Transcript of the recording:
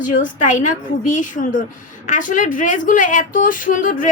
জোস, তাই না? খুবই সুন্দর। আসলে ড্রেসগুলো এত সুন্দর।